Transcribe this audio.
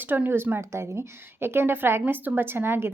Stone use ಮಾಡ್ತಾಯಿದ್ದೀನಿ, ಏಕೆಂದರೆ fragrance ತುಂಬ ಚೆನ್ನಾಗಿದೆ.